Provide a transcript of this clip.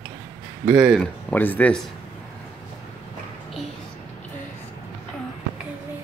Good. What is this? It is a.